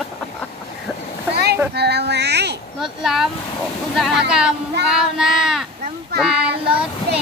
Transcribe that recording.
เฮ้ยผลไม้ รถล้ำอุตสาหกรรมก้าวหน้า น้ำปลาร สเด็ด